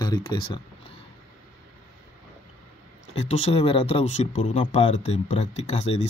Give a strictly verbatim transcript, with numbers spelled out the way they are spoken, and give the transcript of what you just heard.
Riqueza. Esto se deberá traducir por una parte en prácticas de